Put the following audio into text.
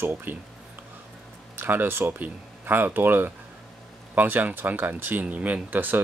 锁屏，它的锁屏，它有多了方向传感器里面的设。